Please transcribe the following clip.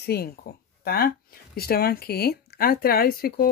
5, tá? Estão aqui. Atrás ficou.